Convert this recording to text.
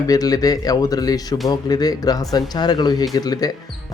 ಬೀರಲಿದೆ, ಯಾವುದರಲ್ಲಿ ಶುಭವಾಗಲಿದೆ, ಗ್ರಹ ಸಂಚಾರಗಳು ಹೇಗಿರಲಿದೆ.